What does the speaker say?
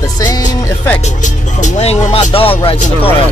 The same effect from laying where my dog rides in the car.